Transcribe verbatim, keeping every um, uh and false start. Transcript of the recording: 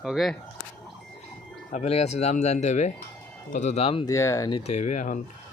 ওকে, apple গাছের দাম জানতে হবে, কত দাম দিয়ে নিতে হবে এখন।